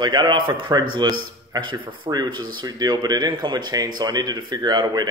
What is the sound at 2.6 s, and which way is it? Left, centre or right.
Speech, right.